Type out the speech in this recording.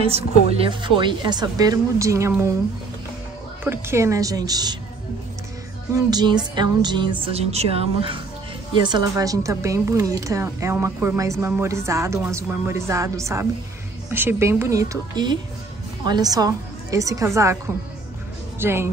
A escolha foi essa bermudinha Moon. Porque, né, gente? Um jeans é um jeans, a gente ama. E essa lavagem tá bem bonita, é uma cor mais marmorizada, um azul marmorizado, sabe? Achei bem bonito. E olha só esse casaco. Gente,